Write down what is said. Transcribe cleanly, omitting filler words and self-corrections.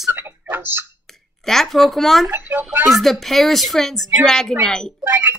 That Pokemon is the Paris, France Dragonite.